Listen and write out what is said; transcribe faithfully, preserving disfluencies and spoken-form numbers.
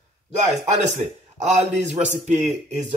Guys, honestly, all these recipe is